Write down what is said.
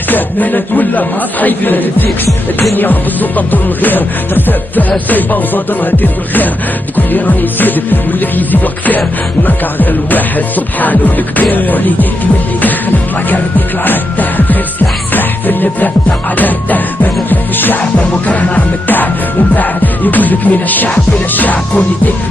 حساب ما تولى مع صحيبي. ما تديكش الدنيا بالسلطة بدون الغير، ترفاب فيها سايبة وصادمها دير بالخير. تقول لي راني نزيدك نقول لك يزيد أكثر، نركع غير الواحد سبحانه الكبير. Politique ملي دخلت la guerre déclarات، غير سلاح سلاح في البلاد alerte، ما تدخل في الشعب وكرهنا من التعب، ومن بعد يقول لك من الشعب من الشعب. Politique.